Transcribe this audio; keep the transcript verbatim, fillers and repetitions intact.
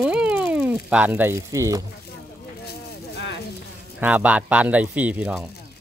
ปานไดฟรี ห้าบาทปานไดฟรีพี่น้อง